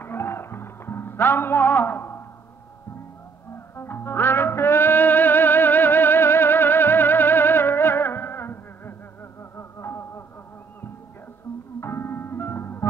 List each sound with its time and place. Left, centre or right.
0.0 s music: left
3.5 s music: left
11.8 s music: left